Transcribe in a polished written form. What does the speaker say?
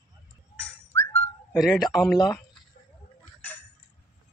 Red Amla.